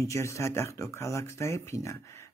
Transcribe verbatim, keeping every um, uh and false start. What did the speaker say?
ჯერ სატახტო ქალაქს დაეფინა.